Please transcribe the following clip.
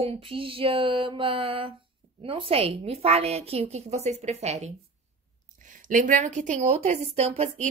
Um pijama, não sei, me falem aqui o que que vocês preferem. Lembrando que tem outras estampas e